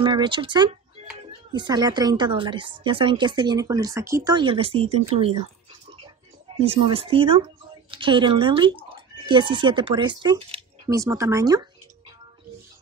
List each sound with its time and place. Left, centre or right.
0.0 s speech: centre
6.6 s speech: right